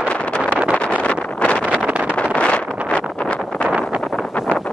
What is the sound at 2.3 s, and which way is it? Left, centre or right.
Wind noise, left.